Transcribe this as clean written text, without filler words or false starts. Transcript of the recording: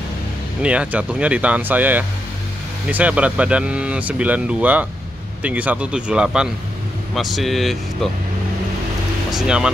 Ini ya jatuhnya di tangan saya ya. Ini saya berat badan 92, tinggi 178, masih tuh, masih nyaman.